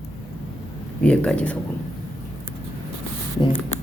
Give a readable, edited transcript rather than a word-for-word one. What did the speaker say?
위에까지 소금. 네.